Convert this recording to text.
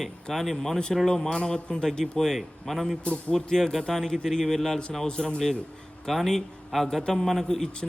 కానీ మనుషులలో మానవత్వం తగ్గిపోయాయి. మనం ఇప్పుడు పూర్తిగా గతానికి తిరిగి వెళ్ళాల్సిన అవసరం లేదు. కానీ ఆ గతం మనకు ఇచ్చిన.